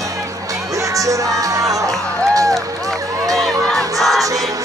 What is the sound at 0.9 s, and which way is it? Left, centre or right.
Music, right.